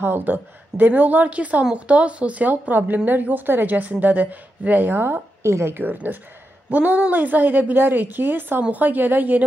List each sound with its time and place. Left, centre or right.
0.0 s a woman's voice: right
5.4 s speech: right
5.7 s a woman's voice: right
6.7 s a woman's voice: right